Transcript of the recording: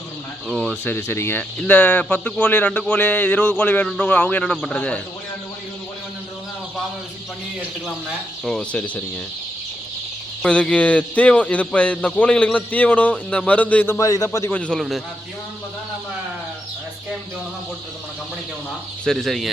ஓ, சரி சரிங்க. இந்த 10 கோழி, 2 கோழி, 20 கோழி வேணுன்றவங்க அவங்க என்னென்ன பண்ணுறது? 10 கோழி, 2 கோழி, 20 கோழி வேணுன்றவங்க நம்ம ஃபார்மை விசிட் பண்ணி எடுத்துக்கலாம்ண்ணே. ஓ, சரி சரிங்க. இப்போ இதுக்கு இது இப்போ இந்த கோழிகளுக்கெல்லாம் தீவனம், இந்த மருந்து, இந்த மாதிரி இதை பற்றி கொஞ்சம் சொல்லுங்கண்ணே. தீவனம்னு பார்த்தா நம்ம எஸ்கேஎம் தீவனம் தான் போட்டுருக்கோம், கம்பெனி தீவனம். சரி சரிங்க.